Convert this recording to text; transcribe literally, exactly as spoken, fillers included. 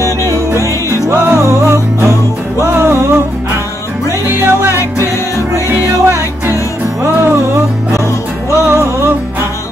New age. Whoa, oh, whoa. I'm radioactive, radioactive. Whoa, oh, whoa. I'm